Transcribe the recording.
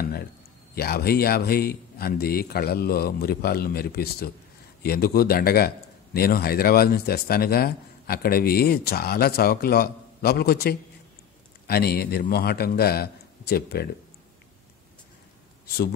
అన్నాడు. 50 50 అంది కళ్ళల్లో మురిపాలను మెరిపిస్తూ. ఎందుకు దండగా, నేను హైదరాబాద్ నుంచి తెస్తానుగా, అక్కడవి చాలా చవక, లోపలికొచ్చాయి అని నిర్మోహటంగా చెప్పాడు. సుబ్బు.